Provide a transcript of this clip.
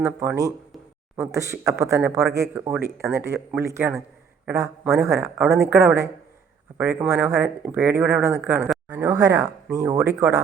പണി. മുത്തശ്ശി അപ്പം തന്നെ പുറകേക്ക് ഓടി. എന്നിട്ട് വിളിക്കാണ്, എടാ മനോഹര, അവിടെ നിൽക്കടാ അവിടെ. അപ്പോഴേക്കും മനോഹരൻ പേടിയോടെ അവിടെ നിൽക്കുകയാണ്. മനോഹര, നീ ഓടിക്കോടാ.